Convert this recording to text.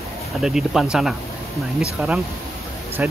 Ada di depan sana. Nah, ini sekarang saya